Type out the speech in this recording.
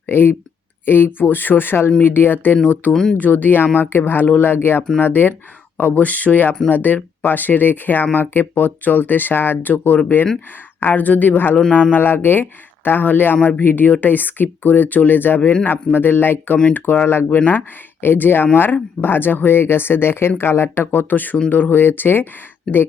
এই এই সোশ্যাল মিডিয়াতে নতুন। যদি আমাকে ভালো লাগে আপনাদের, অবশ্যই আপনাদের পাশে রেখে আমাকে পথ চলতে সাহায্য করবেন। আর যদি ভালো না লাগে তাহলে আমার ভিডিওটা স্কিপ করে চলে যাবেন, আপনাদের লাইক কমেন্ট করা লাগবে না। এই যে আমার ভাজা হয়ে গেছে, দেখেন কালারটা কত সুন্দর হয়েছে।